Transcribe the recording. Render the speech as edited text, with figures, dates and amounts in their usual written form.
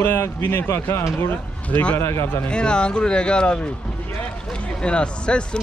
Як бинем ку ака, ангур регара гап занем. Ин ангури регара би. Ина 3 сум.